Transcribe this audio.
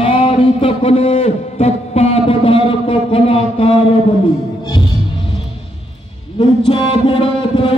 ପ୍ରମାଣିତ କଲେ ତତ୍ତ୍ୱାବଧାରକ କଳାକାର ବୋଲି। ନିଜ ଗୁଣେ।